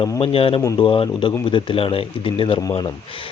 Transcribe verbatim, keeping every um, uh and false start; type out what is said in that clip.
ബ്രഹ്മജ്ഞാനമുണ്ടാവാൻ ഉതകും വിധത്തിലാണ് ഇതിന്റെ നിർമ്മാണം.